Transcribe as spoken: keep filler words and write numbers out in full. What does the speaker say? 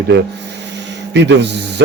Піде в.